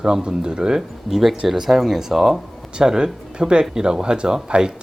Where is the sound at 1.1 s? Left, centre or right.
Centre.